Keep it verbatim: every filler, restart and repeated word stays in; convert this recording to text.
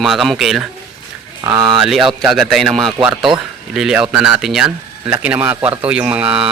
Mga kamukil, uh, layout kaagad tayo ng mga kwarto. Ili-layout na natin yan. Laki ng mga kwarto, yung mga